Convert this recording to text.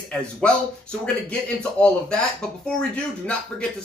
As well. So we're going to get into all of that. But before we do, do not forget to